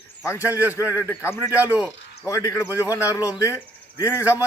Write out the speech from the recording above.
Function చేసుకునేటువంటి community hall ఒకటి ఇక్కడ ముజఫర్ నగర్లో ఉంది. దీనికి సంబంధించి.